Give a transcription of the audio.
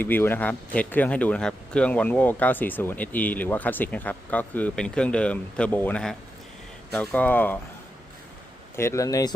รีวิวนะครับ test เครื่องให้ดูนะครับ เครื่อง Volvo 940 SE หรือว่า Classic นะครับ ก็คือเป็นเครื่องเดิมเทอร์โบนะฮะ แล้วก็ test แล้วใน